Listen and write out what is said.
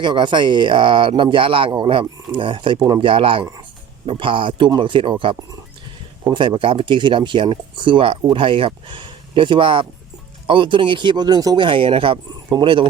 เกี่ยวกับใส่น้ำยาล้างออกนะครับนะใส่ผงน้ำยาล้าง แล้วผ่าจุ่มแล้วก็เช็ดออกครับ ผมใส่ปากกาเป็นกิ๊กสีดำเขียนคือว่าอุทัยครับ เดี๋ยวสิว่า เอาตัวหนึงคลิปเอาตัวหนึงส่งไปให้นะครับ ผมก็เลยต้อง